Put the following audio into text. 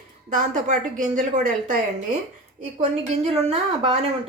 దాంతోపాటు గింజలు కూడా వెళ్తాయండి. ఈ కొన్ని గింజలున్నా బాగానే ఉంటుంది.